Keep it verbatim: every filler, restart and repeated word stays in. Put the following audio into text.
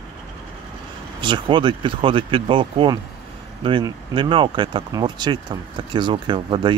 Вже ходить, підходить під балкон. Ну, він не м'явкає так, мурчить там, такі звуки видає.